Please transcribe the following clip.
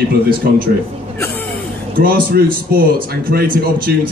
People of this country. Grassroots sports and creative opportunities.